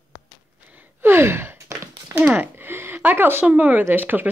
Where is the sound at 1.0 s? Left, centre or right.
Right.